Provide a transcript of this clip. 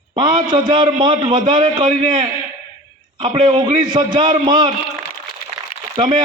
5000 મત વધારે કરીને આપણે 19,000 મત તમે.